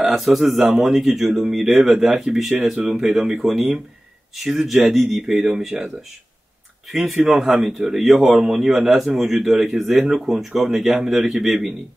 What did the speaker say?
اساس زمانی که جلو می‌ره و درک بیشتری نسبت اون پیدا می‌کنیم، چیز جدیدی پیدا می‌شه ازش. تو این فیلم هم همینطوره، یه هارمونی و نظم وجود داره که ذهن رو کنجکاو نگه می‌داره که ببینی.